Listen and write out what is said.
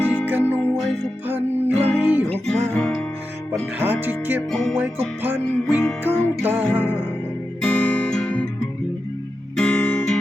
ที่กันเอาไว้ก็พลันไหลออกมา ปัญหาที่เก็บเอาไว้ก็พลันวิ่งเข้าตา